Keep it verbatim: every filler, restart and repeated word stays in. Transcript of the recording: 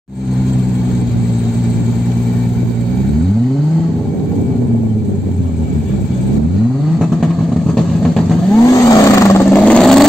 (no speech)